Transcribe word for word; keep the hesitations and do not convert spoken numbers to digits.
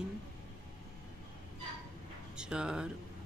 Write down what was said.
चार।